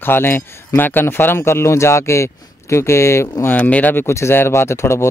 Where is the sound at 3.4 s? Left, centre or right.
Left.